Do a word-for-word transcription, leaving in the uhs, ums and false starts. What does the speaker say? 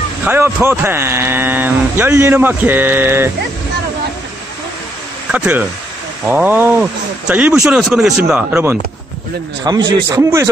가요 토템 열린 음악회 카트. 어, 자, 일 부 쇼는 여기서 끝내겠습니다. 여러분, 잠시 후 삼 부에서.